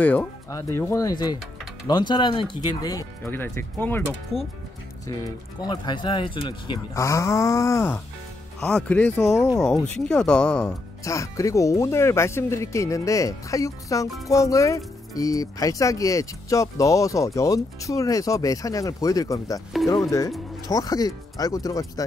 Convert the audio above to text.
뭐예요? 아, 네, 요거는 이제 런처라는 기계인데 여기다 이제 꿩을 넣고 이제 꿩을 발사해주는 기계입니다. 그래서 어우, 신기하다. 자, 그리고 오늘 말씀드릴 게 있는데 사육상 꿩을 이 발사기에 직접 넣어서 연출해서 매 사냥을 보여드릴 겁니다. 여러분들 정확하게 알고 들어갑시다.